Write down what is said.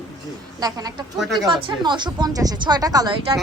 দেখেন একটা কুর্তি পাচ্ছেন 950-এ, 6টা কালার। এটা।